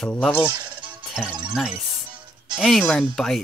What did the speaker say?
To level 10. Nice. And he learned Bite.